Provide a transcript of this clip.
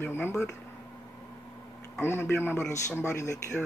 Remembered? I want to be remembered as somebody that cared.